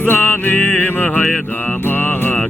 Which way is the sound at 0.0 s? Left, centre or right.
Left.